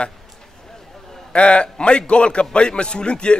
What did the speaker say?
May gobolka Bay mas-uulintiya.